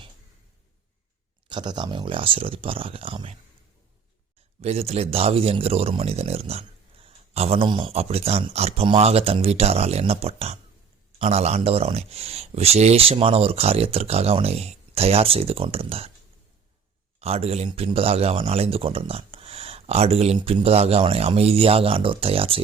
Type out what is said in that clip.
கர்த்தர் தாமே உங்களை ஆசீர்வதிப்பாராக. ஆமென். வேதத்திலே தாவீது என்கிற ஒரு மனிதன் இருந்தான். அவனும் அப்படித்தான் அற்பமாக தன் வீட்டாரால் எண்ணப்பட்டான். ஆனால் ஆண்டவர் அவனை விசேஷமான ஒரு காரியத்திற்காக அவனை தயார் செய்து கொண்டிருந்தார். ஆடுகளின் பின்பதாக அவன் அலைந்து கொண்டிருந்தான். ஆடுகளின் பின்பதாக அவனை அமைதியாக ஆண்டவர் தயார் செய்து.